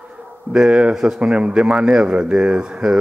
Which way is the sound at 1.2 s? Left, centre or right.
Right.